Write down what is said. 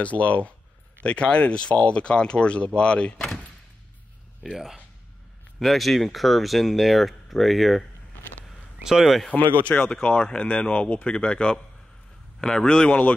As low. They kind of just follow the contours of the body. Yeah. It actually even curves in there right here. So anyway, I'm going to go check out the car and then we'll pick it back up. And I really want to look